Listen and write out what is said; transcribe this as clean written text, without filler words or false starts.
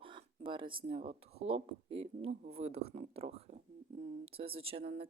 березня от хлоп і, ну, видохнемо трохи. Це, звичайно, не